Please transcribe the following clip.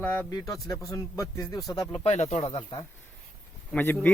बी टोचल्यापासून 32 दिवसात आपला पहिला तोडा झालता. म्हणजे बी.